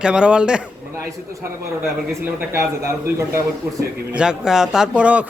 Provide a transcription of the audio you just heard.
Camera ওয়ার্ল্ডে। মানে আইসি তো 12:30, আবার গেছিলাম একটা কাজে, তার 2 ঘন্টা ওয়েট করছি আর কি। যাক, তারপরও।